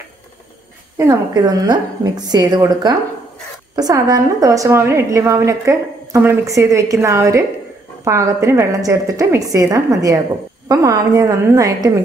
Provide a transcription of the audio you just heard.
ഇനി നമുക്കിതൊന്ന് മിക്സ് ചെയ്ത് കൊടുക്കാം. ഇപ്പോൾ സാധാരണ ദോശമാവിനും ഇഡ്ഡലി മാവിനൊക്കെ നമ്മൾ മിക്സ് ചെയ്ത് വെക്കുന്ന ആ ഒരു പാകത്തിന് വെള്ളം ചേർത്തിട്ട് മിക്സ് ചെയ്താൽ മതിയാകും. അപ്പം മാവ് ഞാൻ നന്നായിട്ട് മിക്സ്